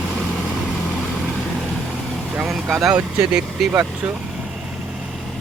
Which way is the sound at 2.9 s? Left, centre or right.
Centre.